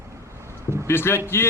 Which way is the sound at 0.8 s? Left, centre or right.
Left.